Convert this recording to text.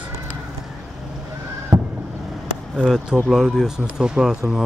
Evet, topları diyorsunuz. Toplar atılmaya.